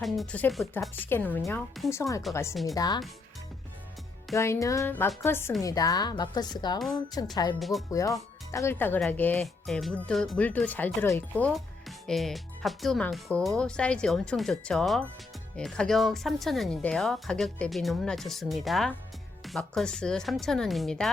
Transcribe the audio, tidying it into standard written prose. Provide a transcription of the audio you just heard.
한 두세 포트 합식해 놓으면요, 풍성할 것 같습니다. 이 아이는 마커스입니다. 마커스가 엄청 잘 묵었고요. 따글따글하게 물도 잘 들어있고 밥도 많고 사이즈 엄청 좋죠. 가격 3,000원인데요. 가격 대비 너무나 좋습니다. 마커스 3,000원입니다.